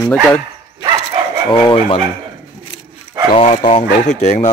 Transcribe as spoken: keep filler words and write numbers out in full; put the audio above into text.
Đó chứ. Ôi mình lo toan đủ thứ chuyện.